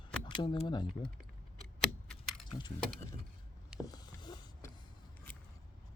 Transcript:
확정된 건 아니고요. 생각 중입니다.